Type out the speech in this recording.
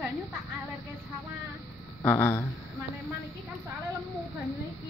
Banyu tak alirke sawah. Heeh. Maneman iki kan soalnya lemu banyune iki.